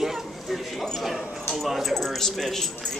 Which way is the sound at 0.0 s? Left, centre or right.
Centre.